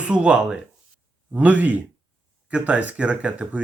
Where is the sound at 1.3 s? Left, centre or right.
Right.